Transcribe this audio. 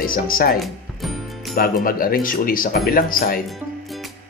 Isang side. Bago mag-arrange uli sa kabilang side.